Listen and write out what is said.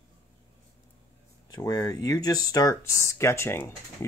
To where you just start sketching. You